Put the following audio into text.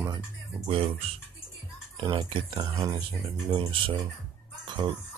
My wheels. Then I get the hundreds and a million, so coke.